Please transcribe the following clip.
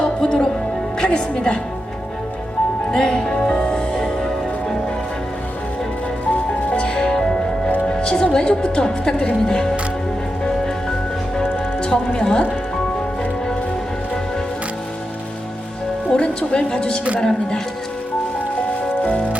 보도록 하겠습니다. 네. 자, 시선 왼쪽부터 부탁드립니다. 정면 오른쪽을 봐주시기 바랍니다.